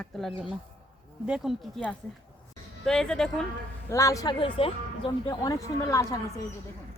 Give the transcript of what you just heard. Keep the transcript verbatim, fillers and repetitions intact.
তোলার জন্য। দেখুন কি কি আছে। তো এই যে দেখুন লাল শাক হয়েছে জমিতে, অনেক সুন্দর লাল শাক হয়েছে। এই যে দেখুন।